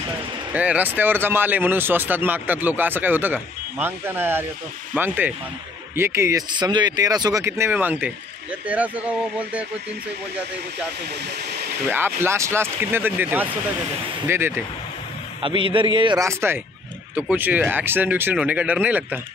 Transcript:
ए, रस्त्यावरचा माल आहे म्हणून स्वस्तात मागतात लोक, असं काय होतं का? मांगता ना यार ये तो. मागते? मांगते. ये समझो, ये 1300 का कितने में मांगते? ये 1300 का वो बोलते हैं, कोई 300 ही बोल जाते हैं, कोई 400 बोल जाते. तो आप लास्ट लास्ट कितने तक देते हो? 500 तक देते हैं. दे देते. अभी इधर ये रास्ता है तो कुछ एक्सीडेंट विक्सीडेंट होने का डर नहीं लगता?